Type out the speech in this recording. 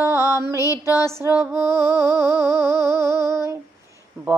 অমৃত স্ৰৱৈ।